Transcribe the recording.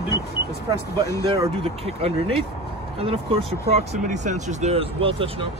Do is press the button there or do the kick underneath. And then of course your proximity sensors there as well, touching on.